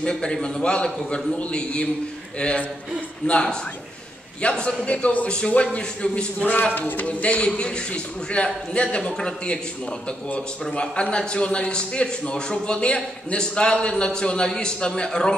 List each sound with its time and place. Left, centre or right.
0.0 s a man's voice: centre
6.7 s a man's voice: left; by 9.6 s centre
10.7 s a man's voice: left